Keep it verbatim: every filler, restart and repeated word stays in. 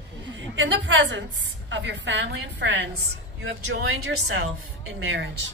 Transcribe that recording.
In the presence of your family and friends, you have joined yourself in marriage.